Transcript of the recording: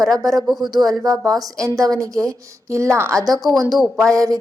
ಹೊರಬರಬಹುದು ಅಲ್ವಾ ಬಾಸ್ ಎಂದವನಿಗೆ, ಇಲ್ಲ, ಅದಕ್ಕೂ ಒಂದು ಉಪಾಯವಿದೆ.